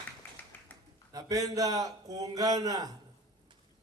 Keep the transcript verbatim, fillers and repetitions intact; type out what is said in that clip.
Napenda kuungana.